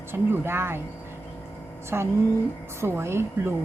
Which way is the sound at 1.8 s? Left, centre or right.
Right.